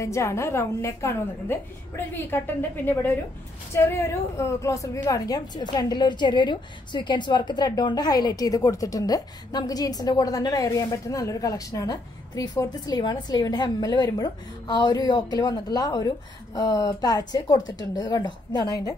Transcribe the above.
ആണ്, റൗണ്ട് നെക്കാണ് വന്നിരിക്കുന്നത്. ഇവിടെ ഒരു വി കട്ടുണ്ട്. പിന്നെ ഇവിടെ ഒരു ചെറിയൊരു ക്ലോസർ വ്യൂ കാണിക്കാം. ഫ്രണ്ടിൽ ഒരു ചെറിയൊരു sequins work thread കൊണ്ട് ഹൈലൈറ്റ് ചെയ്ത് കൊടുത്തിട്ടുണ്ട്. നമുക്ക് ജീൻസിന്റെ കൂടെ തന്നെ വെയർ ചെയ്യാൻ പറ്റുന്ന നല്ലൊരു കളക്ഷനാണ്. 3/4 സ്ലീവാണ്. സ്ലീവിന്റെ ഹെമ്മിൽ വരുമ്പോഴും ആ ഒരു യോക്കിൽ വന്നിട്ടുള്ള ഒരു പാച്ച് കൊടുത്തിട്ടുണ്ട്. കണ്ടോ, ഇതാണ് അതിന്റെ.